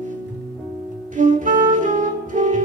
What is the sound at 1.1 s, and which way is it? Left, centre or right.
Saxophone, right.